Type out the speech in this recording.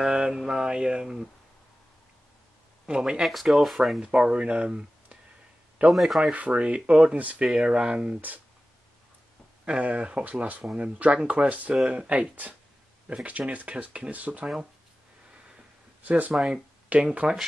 And my my ex-girlfriend borrowing Devil May Cry 3, Odin Sphere, and what was the last one? Dragon Quest 8. I think it's Journey to Kinitz subtitle. So that's my game collection.